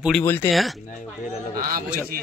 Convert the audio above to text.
पूड़ी बोलते हैं।